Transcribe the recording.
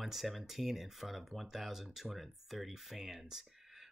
117 in front of 1,230 fans.